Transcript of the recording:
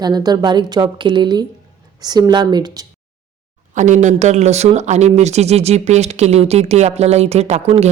त्यानंतर बारीक चॉप केलेली सिमला मिर्च आणि नंतर लसूण आणि मिरचीची जी पेस्ट केली होती ती आपल्याला इथे टाकून घ्या.